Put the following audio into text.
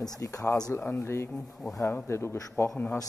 Die Kasel anlegen, o Herr, der du gesprochen hast.